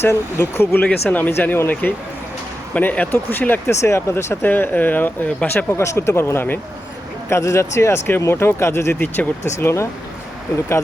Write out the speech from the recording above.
দুঃখ ভুলে গেছেন আমি জানি অনেকেই। মানে এত খুশি লাগতেছে আপনাদের সাথে ভাষায় প্রকাশ করতে পারবো না। আমি কাজে যাচ্ছি, আজকে মোটেও কাজে যেতে ইচ্ছে করতেছিল না, কিন্তু কাজ।